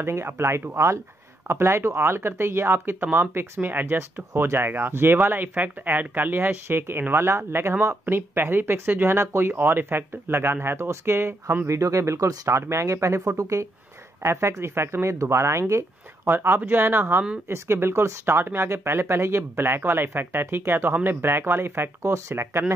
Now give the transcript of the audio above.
देंगे apply to all. Apply to all करते ही ये आपकी तमाम पिक्स में एडजस्ट हो जाएगा। ये वाला इफेक्ट ऐड कर लिया है शेक इन वाला, लेकिन हम अपनी पहली पिक से जो है ना कोई और इफेक्ट लगाना है तो उसके हम वीडियो के बिल्कुल स्टार्ट में आएंगे, पहले फोटो के एफएक्स इफेक्ट में दोबारा आएंगे और अब जो है ना हम इसके बिल्कुल स्टार्ट में आके पहले पहले ये ब्लैक वाला इफेक्ट है, ठीक है, तो हमने ब्लैक वाले इफेक्ट को सिलेक्ट करना।